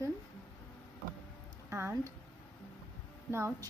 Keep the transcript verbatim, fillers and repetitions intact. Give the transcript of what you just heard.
And now